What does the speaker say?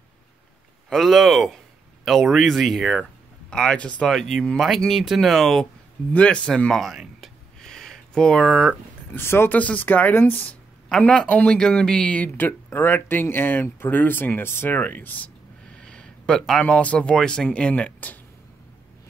Hello, Elrizi here. I just thought you might need to know this in mind. For Seltas' guidance, I'm not only going to be directing and producing this series, but I'm also voicing in it.